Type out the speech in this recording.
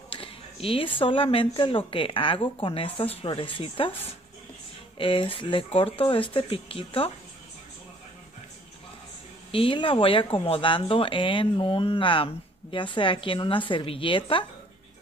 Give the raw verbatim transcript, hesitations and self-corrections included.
Y solamente lo que hago con estas florecitas es le corto este piquito y la voy acomodando en una, ya sea aquí en una servilleta.